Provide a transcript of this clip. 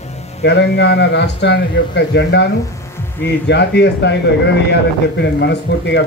తెలంగాణ రాష్ట్రాన్ని యొక్క జెండాను ఈ జాతీయ స్థాయిలో ఎగరవేయాలని చెప్పి నేను మనస్ఫూర్తిగా.